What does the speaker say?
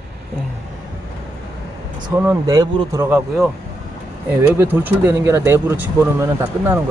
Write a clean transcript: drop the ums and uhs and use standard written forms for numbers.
예. 선은 내부로 들어가고요. 예, 외부에 돌출되는 게 아니라 내부로 집어넣으면 다 끝나는 거예요.